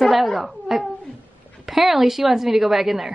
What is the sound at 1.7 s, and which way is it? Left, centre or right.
A woman's voice, centre.